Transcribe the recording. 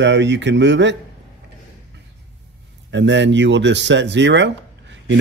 So you can move it, and then you will just set 0.